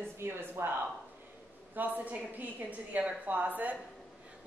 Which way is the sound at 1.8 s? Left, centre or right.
Right.